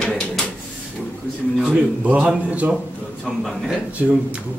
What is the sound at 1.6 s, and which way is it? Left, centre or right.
A man's voice, centre.